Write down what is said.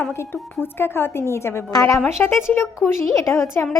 আমাকে একটু ফুচকা খাওয়াতে নিয়ে যাবে বলে। আর আমার সাথে ছিল খুশি। এটা হচ্ছে আমরা